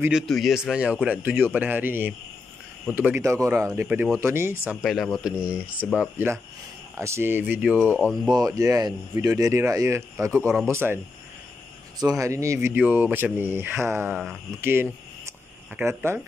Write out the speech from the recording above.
Video tu je sebenarnya aku nak tunjuk pada hari ni, untuk bagi tahu korang daripada motor ni sampailah motor ni. Sebab yelah, asyik video on board je kan, video daily ride je, takut korang bosan. So hari ni video macam ni. Ha, mungkin akan datang.